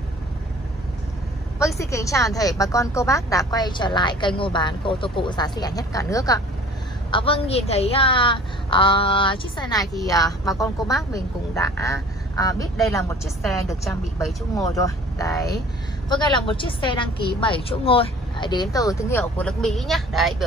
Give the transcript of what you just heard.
Vâng, xin kính chào toàn thể bà con cô bác đã quay trở lại kênh mua bán ô tô cũ giá rẻ nhất cả nước ạ. Vâng, nhìn thấy chiếc xe này thì bà con cô bác mình cũng đã biết đây là một chiếc xe được trang bị 7 chỗ ngồi rồi. Đấy. Vâng, đây là một chiếc xe đăng ký 7 chỗ ngồi đến từ thương hiệu của nước Mỹ nhá. Đấy.